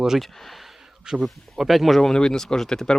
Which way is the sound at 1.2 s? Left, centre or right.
Centre.